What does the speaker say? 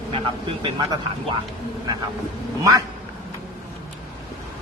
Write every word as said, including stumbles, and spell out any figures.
นะครับ ซึ่งเป็นมาตรฐานกว่านะครับมา